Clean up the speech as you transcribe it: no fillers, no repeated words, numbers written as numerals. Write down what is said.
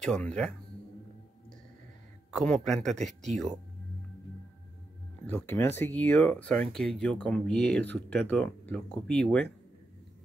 Chondra como planta testigo. Los que me han seguido saben que yo cambié el sustrato, los copihue.